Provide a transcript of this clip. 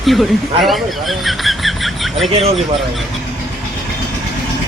મારવા માંડ, મારવા માંડ. હવે કે રોગી મારવા માંડ.